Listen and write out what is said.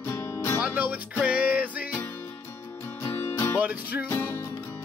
I know it's crazy, but it's true.